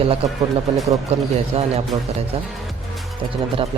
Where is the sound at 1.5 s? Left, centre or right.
Right.